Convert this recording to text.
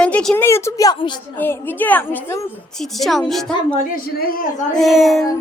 Öncekinde YouTube yapmış, video yapmıştım. Stitch almıştım.